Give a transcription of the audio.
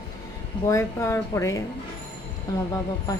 ভয় পাওয়ার পরে আমার বাবা।